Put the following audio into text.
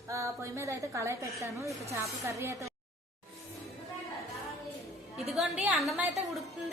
పొయ్యి మీద అయితే కళాయి పెట్టాను. ఇప్పుడు చేపల కర్రీ అయితే ఇదిగోండి, అన్నం అయితే ఉడుకుతుంది.